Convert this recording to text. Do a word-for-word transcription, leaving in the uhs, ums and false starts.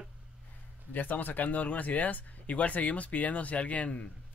Ya estamos sacando algunas ideas. Igual seguimos pidiendo si alguien.